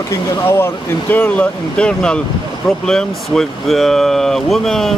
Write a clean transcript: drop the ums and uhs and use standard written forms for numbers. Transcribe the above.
Working on our internal problems with women.